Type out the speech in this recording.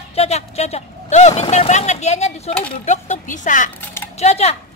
Coba, coba. Tuh, pinter banget dianya, disuruh duduk tuh bisa. Coba.